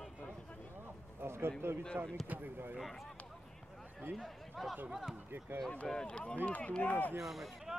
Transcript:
A z Katowicami kiedy grają? Kim? Katowice, z GKS. My już tu u nas nie mamy.